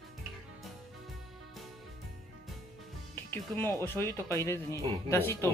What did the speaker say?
結局もうお醤油とか入れずに、だしと。